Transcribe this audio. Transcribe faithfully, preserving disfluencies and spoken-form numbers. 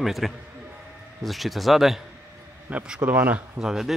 Zaščita zadaj, nepoškodovana, zadaj.